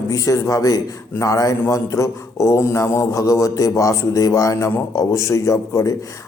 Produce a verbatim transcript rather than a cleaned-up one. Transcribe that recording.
বিশেষভাবে নারায়ণ মন্ত্র ওম নমো ভগবতে বাসুদেবায় নমঃ অবশ্যই জপ করে।